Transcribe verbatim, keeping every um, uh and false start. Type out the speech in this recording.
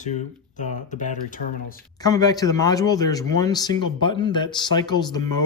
To the, the battery terminals. Coming back to the module, there's one single button that cycles the mode.